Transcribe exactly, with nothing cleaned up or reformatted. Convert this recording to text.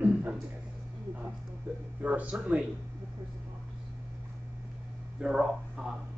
Uh, th- there are certainly, there are uh,